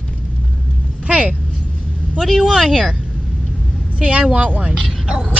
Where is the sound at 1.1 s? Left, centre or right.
Right.